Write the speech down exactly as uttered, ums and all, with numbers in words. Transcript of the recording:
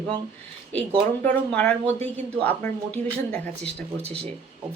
এবং এই গরম টরম মারার মধ্যেই কিন্তু আপনার মোটিভেশন দেখার চেষ্টা করছে সে।